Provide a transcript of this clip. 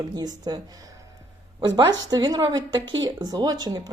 Їсти. Ось бачите, він робить такі злочини.